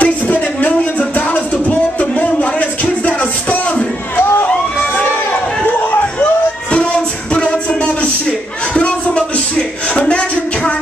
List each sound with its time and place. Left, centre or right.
0.0 s music: left
6.7 s music: left